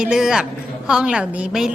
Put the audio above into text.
เลือก ห้องเหล่านี้ไม่